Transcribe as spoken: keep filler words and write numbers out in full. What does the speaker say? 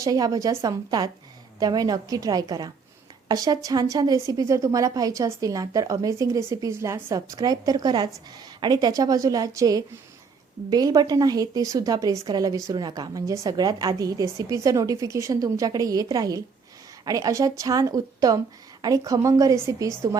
अशा ह्या भज्या संपतात, त्यामुळे नक्की ट्राय करा. अशा छान छान रेसिपी जर तुम्हाला पाहायच्या असतील ना, तर अमेझिंग रेसिपीजला सबस्क्राईब तर कराच आणि त्याच्या बाजूला जे बेल बटन आहे ते सुद्धा प्रेस करायला विसरू नका, म्हणजे सगळ्यात आधी रेसिपीचं नोटिफिकेशन तुमच्याकडे येत राहील आणि अशा छान, उत्तम आणि खमंग रेसिपीज तुम्हाला.